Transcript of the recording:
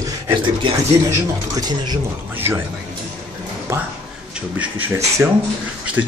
Ir taip gerai, kad jie nežinotų, kad jie nežinotų. Važiuojam. Opa, čia jau biškį šviesiau. Štai.